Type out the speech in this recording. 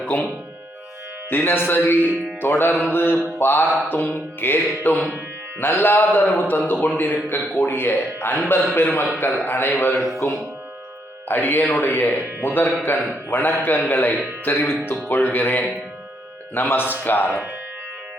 தினசரி தொடர்ந்து பார்த்தும் கேட்டும் நல்லாதரவு தந்து கொண்டிருக்கக்கூடிய அன்பர் பெருமக்கள் அனைவருக்கும் அடியேனுடைய முதற்கண் வணக்கங்களை தெரிவித்துக் கொள்கிறேன். நமஸ்காரம்.